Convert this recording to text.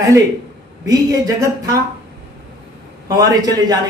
पहले भी ये जगत था, हमारे चले जाने।